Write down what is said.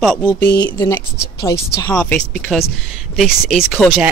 Spot will be the next place to harvest because this is courgette.